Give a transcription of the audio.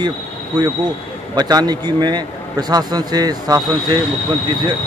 कुएं को बचाने की मैं प्रशासन से, शासन से, मुख्यमंत्री से।